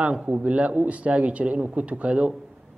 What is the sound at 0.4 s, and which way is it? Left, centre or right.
A man's voice, right.